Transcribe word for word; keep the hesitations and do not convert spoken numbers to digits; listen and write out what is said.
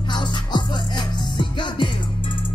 House off of ecstasy. Goddamn.